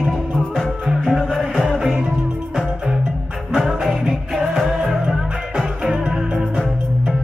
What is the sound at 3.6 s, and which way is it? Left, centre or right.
Music, centre.